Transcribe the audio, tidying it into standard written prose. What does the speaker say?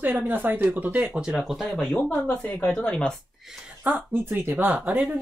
選びなさいということで、こちら答えは4番が正解となります。あについては、アレル